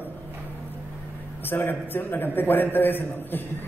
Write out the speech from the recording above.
O sea, la canción la canté 40 veces en la noche.